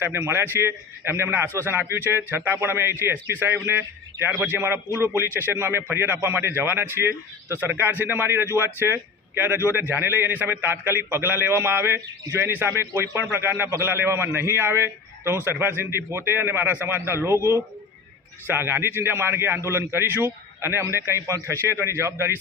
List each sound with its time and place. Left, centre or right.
0.0 s a man's voice: right
3.7 s a man's voice: right
7.6 s a man's voice: right